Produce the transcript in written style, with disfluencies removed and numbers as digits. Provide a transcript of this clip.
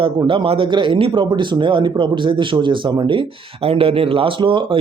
కాకుండా మా దగ్గర ఎన్ని ప్రాపర్టీస్ ఉన్నాయో అన్ని ప్రాపర్టీస్ అయితే షో చేస్తామండి. అండ్ నేను లాస్ట్లో